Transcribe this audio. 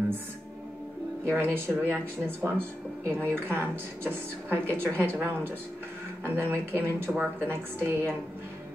Your initial reaction is what? You know, you can't just quite get your head around it. And then we came into work the next day and